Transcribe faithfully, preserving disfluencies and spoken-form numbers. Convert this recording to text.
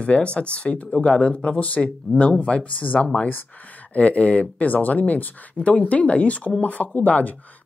Satisfeito, eu garanto para você, não vai precisar mais é, é, pesar os alimentos. Então entenda isso como uma faculdade.